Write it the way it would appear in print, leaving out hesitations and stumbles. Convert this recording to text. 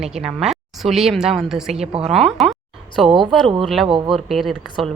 இன்றைக்கி நம்ம சுழியம் தான் வந்து செய்ய போகிறோம். ஸோ ஒவ்வொரு ஊரில் ஒவ்வொரு பேர் இதுக்கு சொல்லுவாங்க.